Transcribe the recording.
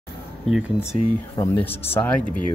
You can see from this side view.